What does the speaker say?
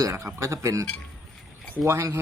นะครับ ก็จะเป็น คั่วแห้งๆ